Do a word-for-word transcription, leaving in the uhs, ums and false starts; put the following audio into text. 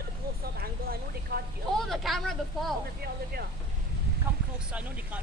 Close up angle. I know they can't hear me. Hold the camera before. Olivia, Olivia, come closer. I know they can't.